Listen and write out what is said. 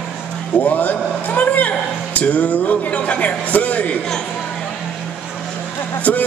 1. Come over here. 2. Okay, don't come here. 3. 3.